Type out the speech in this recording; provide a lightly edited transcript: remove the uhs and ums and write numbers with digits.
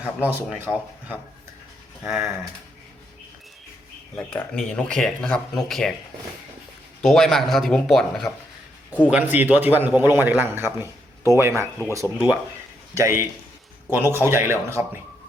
ครับล่อส่งให้เขานะครับ แล้วก็นี่นกแขกนะครับ นกแขก ตัวไวมากนะครับที่ผมป้อนนะครับ คู่กันสี่ตัวที่วันผมเอาลงมาจากรังนะครับนี่ตัวไวมากลูกผสมดูอะใหญ่ กว่านกเขาใหญ่แล้วนะครับนี่